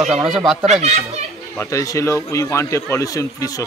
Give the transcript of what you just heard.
মানুষের বার্তাটা কি ছিল? বার্তা ছিল, we want a pollution free.